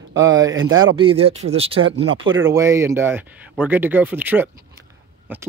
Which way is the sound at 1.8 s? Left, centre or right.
Right.